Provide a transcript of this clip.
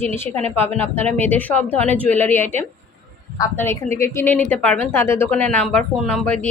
জিনিস এখানে পাবেন আপনারা। মেয়েদের সব ধরনের জুয়েলারি আইটেম আপনারা এখান থেকে কিনে নিতে পারবেন। তাদের দোকানের number, phone number দিয়ে।